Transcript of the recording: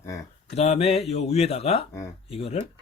그 다음에 요 위에다가 이거를.